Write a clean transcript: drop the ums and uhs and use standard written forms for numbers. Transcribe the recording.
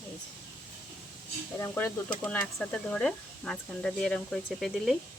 এরকম করে দুটো কোনা একসাথে ধরে মাঝখানটা দিয়ে এরকম করে চেপে দিলেই।